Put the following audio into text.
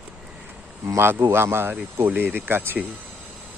মাগো আমার কোলের কাছে।